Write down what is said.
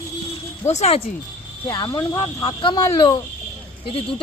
বসে আছি, সে এমন ভাব ধাক্কা মারলো যদি দুটো।